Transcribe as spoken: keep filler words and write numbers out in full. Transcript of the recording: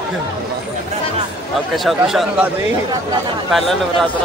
अब कशा कुशा का नहीं, पहला नवरात्रा।